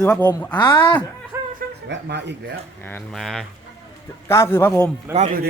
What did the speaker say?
คือพระพรหม แวะมาอีกแล้ว งานมา ก้าวคือพระพรหมก้าวคือ